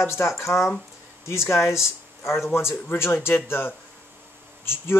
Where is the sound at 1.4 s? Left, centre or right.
Left.